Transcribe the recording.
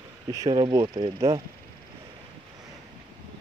Еще работает, да?